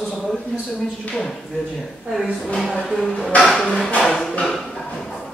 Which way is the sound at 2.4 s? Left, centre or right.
Centre.